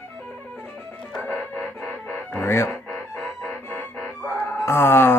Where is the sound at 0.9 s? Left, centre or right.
Centre.